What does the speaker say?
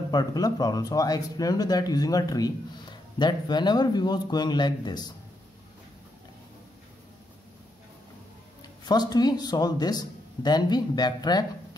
Particular problem. So I explained that using a tree, that whenever we was going like this, first we solve this, then we backtrack.